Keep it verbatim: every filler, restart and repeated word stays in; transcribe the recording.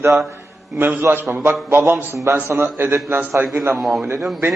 Daha mevzu açma. Bak babamsın, ben sana edeple saygıyla muamele ediyorum. Benim